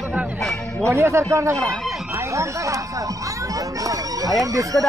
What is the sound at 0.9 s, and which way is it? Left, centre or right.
Speech, right.